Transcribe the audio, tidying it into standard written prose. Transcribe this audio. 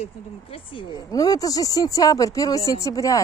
Ну, думаю, красивые. Ну, это же сентябрь, 1 сентября.